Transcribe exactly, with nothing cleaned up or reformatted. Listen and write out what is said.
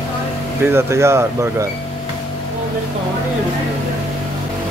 Pizza तैयार, burger.